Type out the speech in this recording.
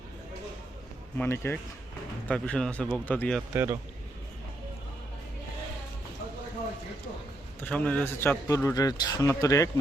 মানিক 1, তার পিছনে আছে বোগদাদিয়া 13। তো সামনে রয়েছে চাঁদপুর রুটের সোনাতরী 1।